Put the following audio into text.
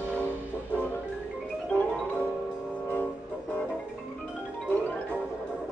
(no speech)